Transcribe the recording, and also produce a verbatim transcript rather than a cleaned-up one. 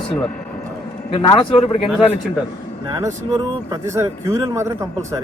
Silver మీరు nano silver ఇప్పుడు ఎన్నిసార్లు ఇచ్చింటారు? నానో సిల్వర్ ప్రతిసారి, క్యూరియల్ మాత్రం కంపల్సరీ.